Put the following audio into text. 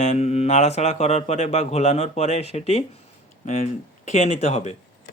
নাড়াচাড়া করার পরে বা ঘোলানোর পরে সেটি খেয়ে নিতে হবে।